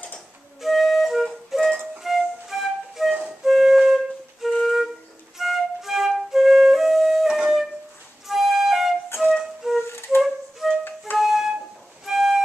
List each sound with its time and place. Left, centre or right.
0.6 s flute: centre
7.2 s wind instrument: centre
8.3 s flute: centre
9.8 s flute: left
10.2 s flute: centre
10.8 s flute: left
11.1 s flute: centre
12.0 s music: centre